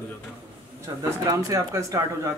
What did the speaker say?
अच्छा, 10 ग्राम से आपका स्टार्ट हो जाता।